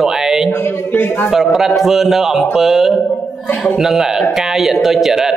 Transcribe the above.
នោះឯងប្រព្រឹត្តធ្វើនៅអំពើនិងកាយទុច្ចរិត។